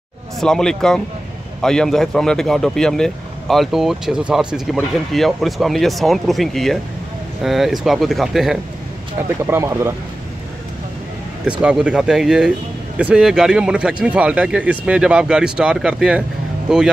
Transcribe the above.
अस्सलाम वालेकुम, I am Zahid from Red Car. हमने आल्टो 660 सीसी की मॉडिफिकेशन की है और इसको हमने ये साउंड प्रूफिंग की है। इसको आपको दिखाते हैं, ऐसे कपड़ा मार ज़रा, इसको आपको दिखाते हैं। ये इसमें ये गाड़ी में मैन्युफैक्चरिंग फॉल्ट है कि इसमें जब आप गाड़ी स्टार्ट करते हैं तो।